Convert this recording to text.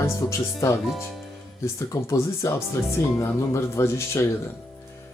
Państwu przedstawić. Jest to kompozycja abstrakcyjna numer 21.